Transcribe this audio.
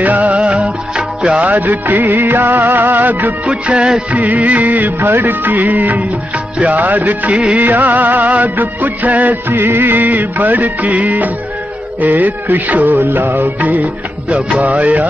प्यार की आग कुछ ऐसी भड़की, प्यार की आग कुछ ऐसी भड़की, एक शोला भी दबाया।